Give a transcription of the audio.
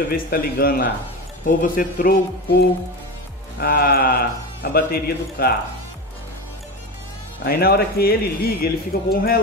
Ver se tá ligando lá. Ou você trocou a bateria do carro. Aí na hora que ele liga, ele fica com um